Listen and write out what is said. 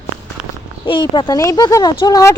এই পাতা না, এই পাতা না, চল হাঁট।